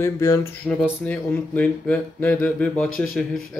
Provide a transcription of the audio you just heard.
Beğen tuşuna basmayı unutmayın ve nerede bir Bahçeşehir.